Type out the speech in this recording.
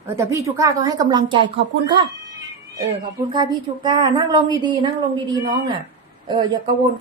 เออแต่พี่ชูก้าก็ให้กำลังใจขอบคุณค่ะ เออขอบคุณค่ะพี่ชูก้านั่งลงดีๆนั่งลงดีๆน้องอ่ะเอออย่ากระวน